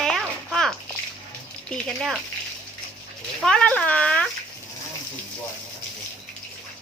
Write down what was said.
แล้วพ่อ ตีกันแล้ว พอแล้วเหรอ น้ำฝุ่นบ่อยนะ